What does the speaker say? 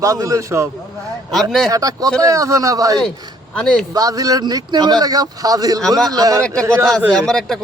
বাজিলের সব। আপনি একটা কথাই আছে না ভাই, আনিস, বাজিলের নিকনেম লাগা ফাজিল। আমার একটা কথা আছে, আমার একটা।